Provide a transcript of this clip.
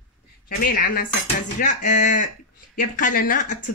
جميع العناصر طازجة. يبقى لنا.